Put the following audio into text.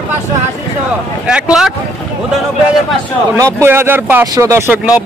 1,90,500 দর্শক।